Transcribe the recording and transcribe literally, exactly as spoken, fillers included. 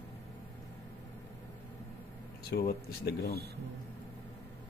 So what is the ground? So,